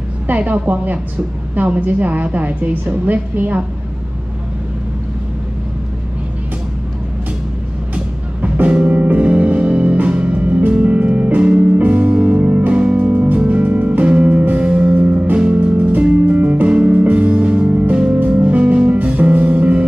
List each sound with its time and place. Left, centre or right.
0.4 s a woman's voice: right
7.9 s music: right